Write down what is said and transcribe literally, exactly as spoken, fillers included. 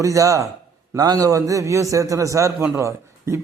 புரியுதா? நாங்கள் வந்து வியூஸ் ஏற்றனை ஷேர் பண்ணுறோம்.